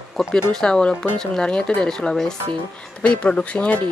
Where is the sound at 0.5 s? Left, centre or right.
Centre.